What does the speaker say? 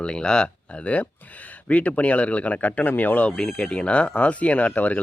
இல்லைங்களா? அது வீட்டு பணியாளர்களுக்கான கட்டணம் எவ்வளோ அப்படின்னு கேட்டிங்கன்னா, ஆசிய நாட்டவர்கள்.